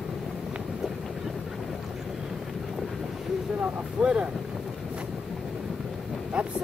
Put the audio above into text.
Afuera.